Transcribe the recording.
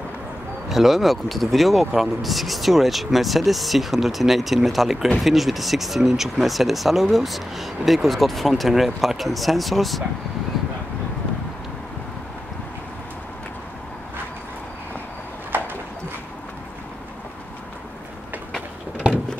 Hello and welcome to the video walk around of the 62 Reg Mercedes C118 metallic grey finish with the 16-inch of Mercedes alloy wheels. The vehicle's got front and rear parking sensors.